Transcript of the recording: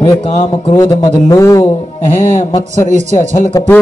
वे काम, क्रोध, मद, लोभ, मत्सर, ईर्ष्या, छल, कपट।